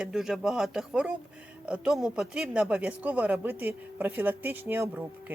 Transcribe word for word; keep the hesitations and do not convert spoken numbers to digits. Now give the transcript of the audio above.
Дуже багато хвороб, тому потрібно обов'язково робити профілактичні обробки.